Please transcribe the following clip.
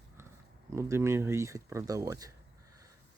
Будемо його їхати продавати.